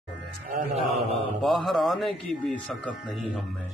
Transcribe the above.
बाहर आने की भी सकत नहीं हम में।